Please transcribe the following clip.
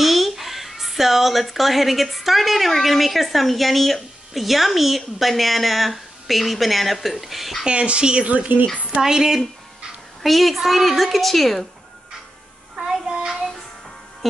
So let's go ahead and get started, and we're gonna make her some yummy, yummy baby banana food. And she is looking excited. Are you excited? Look at you. Hi guys.